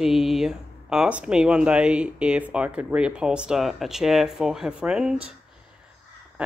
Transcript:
She asked me one day if I could reupholster a chair for her friend.